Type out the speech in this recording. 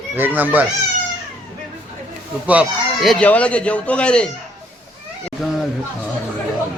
एक number, super. हे जेवायला घे, जेवतो काय रे?